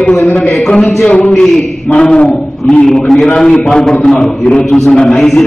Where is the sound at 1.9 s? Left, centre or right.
Centre.